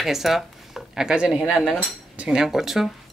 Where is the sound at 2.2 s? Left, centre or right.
Centre.